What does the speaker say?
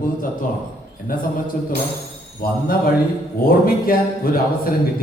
പൊതു തത്വമാണ്. എന്നെ സംബന്ധിച്ചിടത്തോളം വന്ന വഴി ഓർമ്മിക്കാൻ ഒരു അവസരം കിട്ടി.